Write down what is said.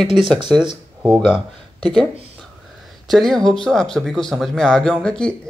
Success होगा, ठीक है। चलिए, होप सो आप सभी को समझ में आ गया होगा कि।